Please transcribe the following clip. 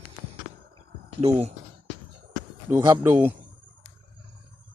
ดู ดูครับดู